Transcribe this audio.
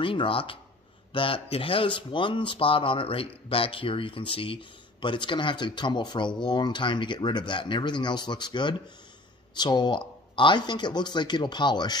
GreenRoc that it has one spot on it right back here you can see, but it's going to have to tumble for a long time to get rid of that, and everything else looks good. So I think it looks like it'll polish.